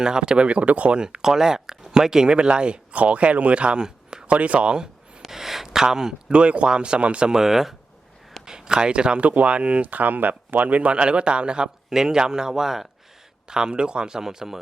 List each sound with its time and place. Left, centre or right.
0.0 s speech: right
0.9 s speech: centre
2.9 s speech: right
5.3 s a sound: centre
6.3 s speech: right
7.3 s speech: centre
8.4 s speech: centre
9.2 s speech: right
9.8 s speech: right; by 14.6 s centre